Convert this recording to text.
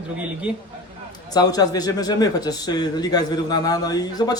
Drugiej ligi? Cały czas wierzymy, że my, chociaż liga jest wyrównana, no i zobaczymy.